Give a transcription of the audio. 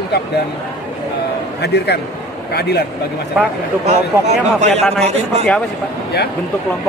Ungkap dan hadirkan keadilan bagi masyarakat. Pak, bentuk kelompoknya mafia tanah itu seperti apa sih, Pak? Ya? Bentuk kelompok.